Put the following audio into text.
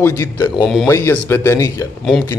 جدا ومميز بدنيا، ممكن.